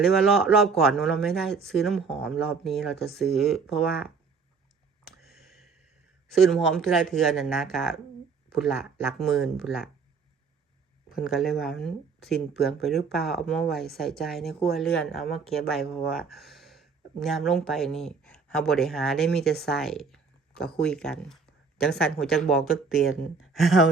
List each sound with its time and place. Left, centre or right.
0.0 s speech: centre
5.2 s a sound: centre
6.2 s speech: centre
11.2 s speech: centre